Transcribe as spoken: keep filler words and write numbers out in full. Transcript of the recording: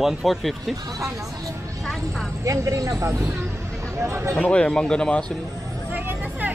One four fifty? Saan pa? Yung green na bag. Ano kaya? Mangga na maasim? Sir, yan na sir.